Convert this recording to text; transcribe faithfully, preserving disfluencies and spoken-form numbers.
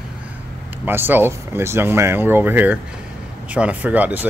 Myself and this young man, we're over here trying to figure out this.